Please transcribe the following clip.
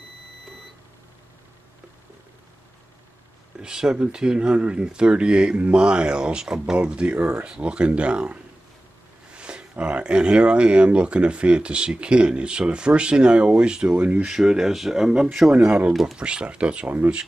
1,738 miles above the earth, looking down. All right, and here I am looking at Fantasy Canyon. So the first thing I always do, and you should, as I'm showing you how to look for stuff, that's all. I'm just